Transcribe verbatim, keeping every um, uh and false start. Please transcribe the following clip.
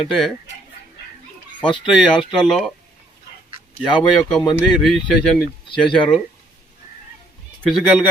అంటే ఫస్ట్ ఈ హాస్టల్లో యాభై ఒక్క మంది రిజిస్ట్రేషన్ చేశారు. ఫిజికల్గా.